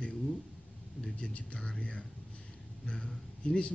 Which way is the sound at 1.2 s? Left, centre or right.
Left.